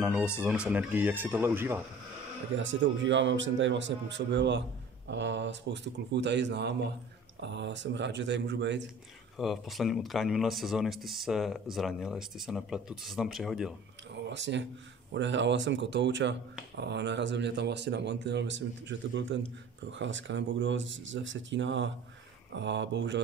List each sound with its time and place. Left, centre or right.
0.0 s speech: centre
2.5 s speech: right
9.4 s speech: centre
14.3 s speech: right